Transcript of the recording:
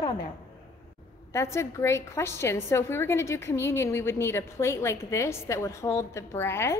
On there? That's a great question. So if we were going to do communion, we would need a plate like this that would hold the bread.